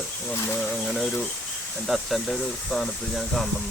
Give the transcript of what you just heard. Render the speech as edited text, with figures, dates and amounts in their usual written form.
വന്ന് അങ്ങനെ ഒരു എന്റെ അച്ഛന്റെ ഒരു സ്ഥാനത്ത് ഞാൻ കാണുന്നു.